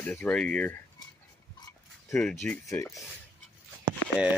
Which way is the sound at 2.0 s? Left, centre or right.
Centre.